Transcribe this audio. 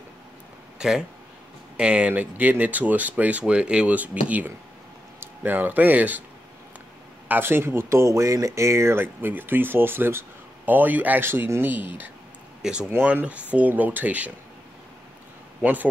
Okay? And getting it to a space where it was be even. Now, the thing is, I've seen people throw away in the air, like maybe 3-4 flips. All you actually need is one full rotation. One full